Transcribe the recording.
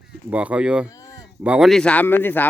บอกเขาอยู่ บอกวันที่ 3 วันที่ 3